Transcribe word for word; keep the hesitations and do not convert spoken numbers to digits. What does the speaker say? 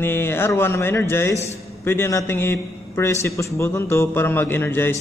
Ni R one na ma-energize, pwede natin i-press si push button two para mag-energize.